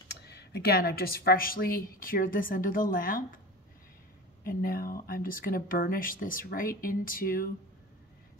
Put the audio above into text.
Again, I've just freshly cured this under the lamp. And now I'm just going to burnish this right into.